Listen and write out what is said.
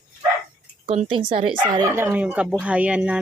Konting sari-sari lang yung kabuhayan.